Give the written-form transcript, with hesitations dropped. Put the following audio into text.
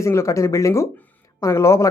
కట్టిన బిల్డింగు. మనకి లోపల.